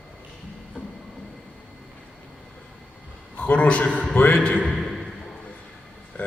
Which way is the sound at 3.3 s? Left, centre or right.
Left.